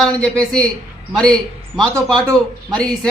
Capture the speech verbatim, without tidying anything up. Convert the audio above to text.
అని చెప్పేసి మరి మాతో పాటు మరి ఈ సేవ.